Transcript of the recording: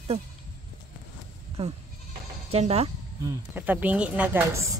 Ito. Oh. Diyan ba? Katabingi na, guys.